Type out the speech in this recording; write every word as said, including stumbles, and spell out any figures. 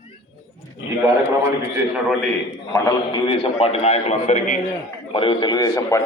ఈ కార్యక్రమానికి విచ్చేసినటువంటి మండల తెలుగుదేశం పార్టీ నాయకులందరికీ మరియు తెలుగుదేశం పార్టీ.